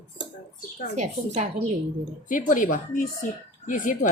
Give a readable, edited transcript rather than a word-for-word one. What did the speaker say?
แซ่บคุ้มซ่าคุ้มดีดีเลย 10พอดีบ่ 20 20ตัว